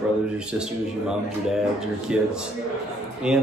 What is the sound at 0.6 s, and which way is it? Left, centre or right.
A man's voice, centre.